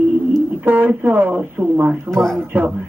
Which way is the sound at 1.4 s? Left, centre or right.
Right.